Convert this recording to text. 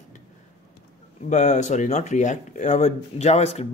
But sorry, not React, our JavaScript.